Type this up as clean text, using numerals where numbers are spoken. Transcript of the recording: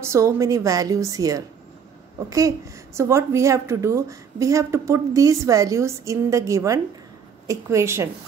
So many values here. Okay, so what we have to do, we have to put these values in the given equation.